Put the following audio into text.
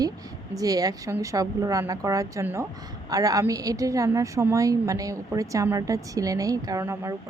যে একসঙ্গে সবগুলো রান্না করার জন্য। আর আমি এটি রান্নার সময় মানে উপরে চামড়াটা ছিলে নেই, কারণ আমার উপর।